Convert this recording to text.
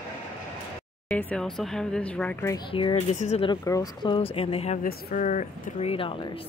Guys, they also have this rack right here. This is a little girl's clothes, and they have this for $3.